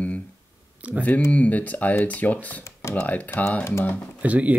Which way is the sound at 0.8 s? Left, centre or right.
Right.